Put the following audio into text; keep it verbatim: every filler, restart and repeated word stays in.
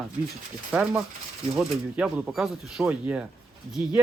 Більше таких фермах його дають. Я буду показувати, що є діє.